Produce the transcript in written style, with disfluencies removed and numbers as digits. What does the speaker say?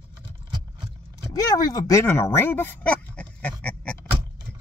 Have you ever even been in a ring before?